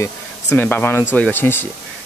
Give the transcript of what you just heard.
四面八方的做一个清洗。